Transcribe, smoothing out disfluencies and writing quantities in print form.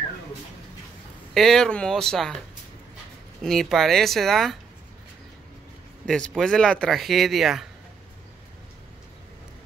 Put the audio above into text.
Hermosa. Ni parece, ¿da? Después de la tragedia.